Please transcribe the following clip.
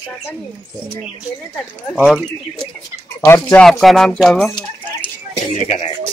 और क्या आपका नाम क्या हुआ?